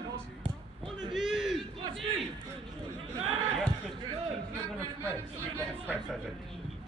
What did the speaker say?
You have to, if you're going to press, you've got to press as a team.